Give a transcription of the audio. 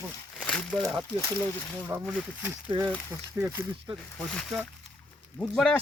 বুধবারে হাতি এসেছিল মোটামুটি 30 থেকে 25 থেকে 30টা 35টা। বুধবারে।